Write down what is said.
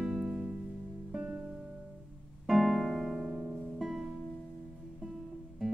(no speech)